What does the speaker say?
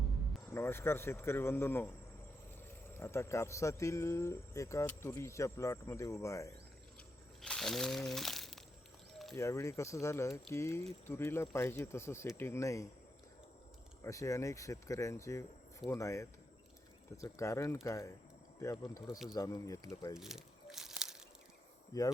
नमस्कार शेतकरी बंधूंनो, आता कापसातील एका तुरीच्या प्लॉटमध्ये उभा आहे आणि यावेळी कसं झालं की तुरीला पाहिजे तसं सेटिंग नाही, असे अनेक शेतकऱ्यांचे फोन आहेत. त्याचं कारण काय ते आपण थोडंसं जाणून घेतलं पाहिजे. या.